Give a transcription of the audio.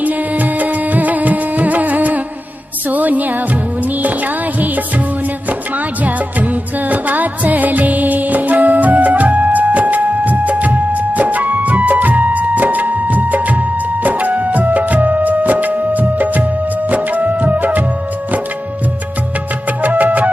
सोन्याहुनी आहे सोन माझ्या कुंकवाचले.